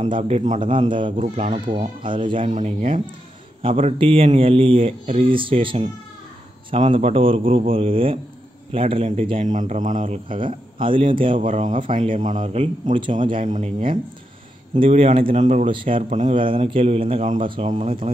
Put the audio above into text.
அந்த அப்டேட் மட்டும்தான் அந்த குரூப்பில் அனுப்புவோம், அதில் ஜாயின் பண்ணிக்கங்க. அப்புறம் TNLEA registration சம்மந்தப்பட்ட ஒரு குரூப்பும் இருக்குது, lateral entry join பண்ணுற மாணவர்களுக்காக. அதுலேயும் தேவைப்படுறவங்க ஃபைனல் இயர் மாணவர்கள் முடித்தவங்க ஜாயின் பண்ணிக்கங்க. இந்த வீடியோ அனைத்து நண்பர்களோட ஷேர் பண்ணுங்கள். வேறு எதனா கேள்விகள் இருந்தால் கமெண்ட் பாக்ஸில் கமெண்ட் பண்ணுங்கள்.